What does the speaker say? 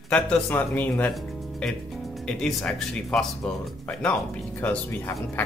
That does not mean that it is actually possible right now, because we haven't